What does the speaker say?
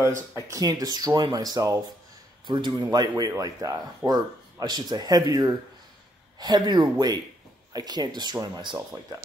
I can't destroy myself for doing lightweight like that. Or I should say heavier weight. I can't destroy myself like that.